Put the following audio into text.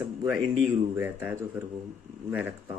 पूरा इंडी ग्रूव रहता है, तो फिर वो मैं रखता हूँ।